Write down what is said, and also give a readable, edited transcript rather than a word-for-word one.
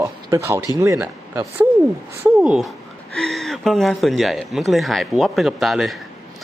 ไปเผาทิ้งเล่นอะแบบฟู่ฟู่ พลังงานส่วนใหญ่มันก็เลยหายไปวับไปกับตาเลย